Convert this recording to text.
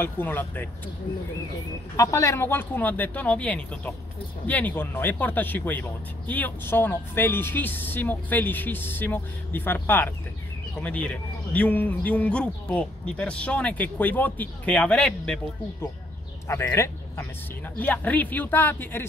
Qualcuno l'ha detto. A Palermo qualcuno ha detto: no, vieni Totò, vieni con noi e portaci quei voti. Io sono felicissimo, felicissimo di far parte, come dire, di un gruppo di persone che quei voti che avrebbe potuto avere a Messina li ha rifiutati e